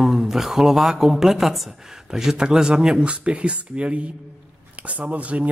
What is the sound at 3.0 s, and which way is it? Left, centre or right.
Speech, right.